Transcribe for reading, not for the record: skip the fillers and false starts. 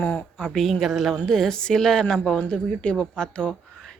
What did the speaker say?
அப்படிங்கிறதுல வந்து சில நம்ம வந்து யூடியூப்பை பார்த்தோ.